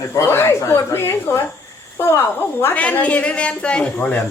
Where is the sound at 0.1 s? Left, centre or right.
Left.